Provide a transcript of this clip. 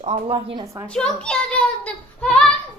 Allah yine sanki. Çok yoruldum.